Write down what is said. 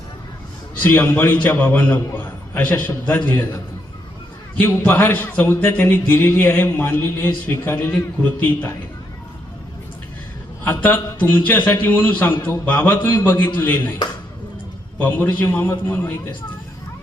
श्री अंबाळीच्या बाबांना उपहार अशा शब्दात लिहिला जातो. ही उपहार संज्ञा त्यांनी दिलेली आहे, मानलेली आहे, स्वीकारलेली कृतीत आहे. आता तुमच्यासाठी म्हणून सांगतो, बाबा तुम्ही बघितले नाही, बांबोरीचे मामा तुम्हाला माहीत असतील.